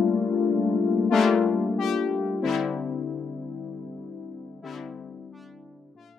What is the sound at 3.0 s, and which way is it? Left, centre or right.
Music, left.